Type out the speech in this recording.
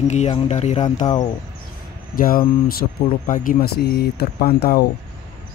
Yang dari Rantau jam 10 pagi masih terpantau.